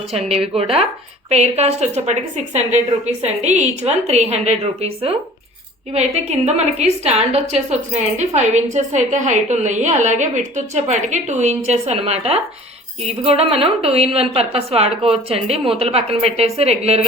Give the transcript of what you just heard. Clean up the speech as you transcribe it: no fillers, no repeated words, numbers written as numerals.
అండి. ఇవి కూడా పెయిర్ కాస్ట్ వచ్చేప్పటికి 600 రూపీస్ అండి. Each one 300 rupees. ఇవైతే కింద మనకి స్టాండ్ వచ్చేసి వచ్చినాయండి. 5 ఇంచెస్ అయితే హైట్ ఉన్నాయి. అలాగే విడ్త్ వచ్చేపాటికి 2 ఇంచెస్ అనమాట. ఇవి కూడా మనం 2 in 1 purpose వాడుకోవచ్చండి. మూతలు పక్కన పెట్టేసి రెగ్యులర్గా.